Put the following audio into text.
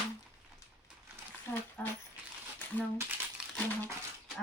Set up ng lahat.